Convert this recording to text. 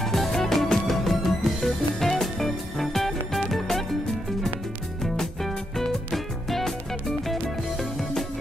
(no speech)